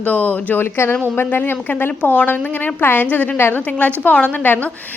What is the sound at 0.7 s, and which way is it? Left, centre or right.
A woman's voice, left.